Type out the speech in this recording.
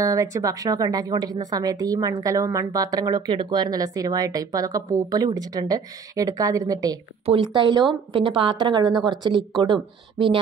വെച്ച് ഭക്ഷണമൊക്കെ ഉണ്ടാക്കിക്കൊണ്ടിരിക്കുന്ന സമയത്ത് ഈ മൺകലവും മൺപാത്രങ്ങളൊക്കെ എടുക്കുമായിരുന്നല്ലോ സ്ഥിരമായിട്ട്. ഇപ്പോൾ അതൊക്കെ പൂപ്പൽ പിടിച്ചിട്ടുണ്ട് എടുക്കാതിരുന്നിട്ടേ. പുൽത്തൈലവും പിന്നെ പാത്രം കഴുകുന്ന കുറച്ച് ലിക്വിഡും.